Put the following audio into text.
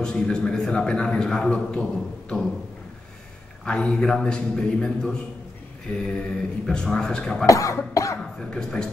Si les merece la pena arriesgarlo todo, todo. Hay grandes impedimentos y personajes que aparecen que van a hacer que esta historia